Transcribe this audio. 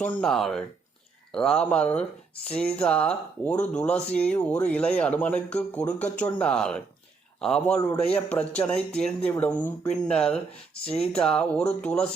சொன்னாள். ராமர் சீதா ஒரு துளசியை ஒரு இலை அனுமனுக்கு கொடுக்கச் சொன்னார். அவளுடைய பிரச்சனை தீர்ந்துவிடும். பின்னர் சீதா ஒரு துளசி.